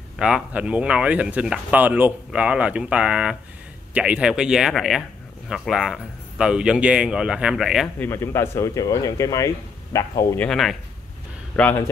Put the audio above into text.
Đó, Thịnh muốn nói, Thịnh xin đặt tên luôn, đó là chúng ta chạy theo cái giá rẻ, hoặc là từ dân gian gọi là ham rẻ, khi mà chúng ta sửa chữa những cái máy đặc thù như thế này. Rồi Thịnh.